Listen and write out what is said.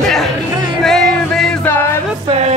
Maybe.